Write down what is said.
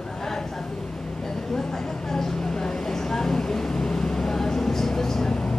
Satu. Yang kedua, kayaknya Pelaras juga banyak sekali ya situs-situs yang.